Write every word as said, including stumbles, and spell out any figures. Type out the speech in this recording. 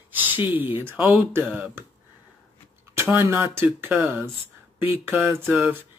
Shit, hold up. Try not to cuss because of.